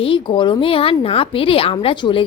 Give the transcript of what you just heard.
এই গরমে আর না পেরে আমরা চলে।